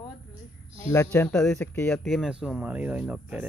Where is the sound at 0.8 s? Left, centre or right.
Centre.